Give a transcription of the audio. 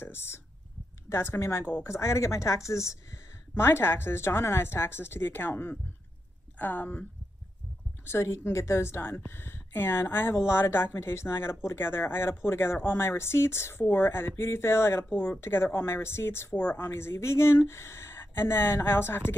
That's gonna be my goal, because I gotta get my taxes, John and I's taxes, to the accountant, so that he can get those done. And I have a lot of documentation that I gotta pull together. I gotta pull together all my receipts for Edit Beauty Fail. I gotta pull together all my receipts for OmniZ Vegan. And then I also have to get